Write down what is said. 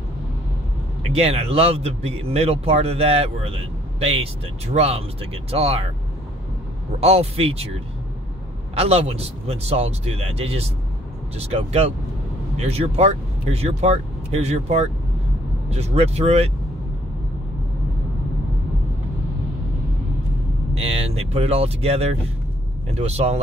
Again, I love the middle part of that where the bass, the drums, the guitar were all featured. I love when songs do that. They just go, go. Here's your part, here's your part, here's your part. Just rip through it. And they put it all together into a song.